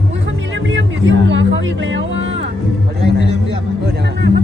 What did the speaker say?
อุ้ยเขามีเลี่ยมๆอยู่ที่หัวเขาอีกแล้วอ่ะ เขาเรียกอะไร เรียบ เออเดี๋ยว ขนาดเขา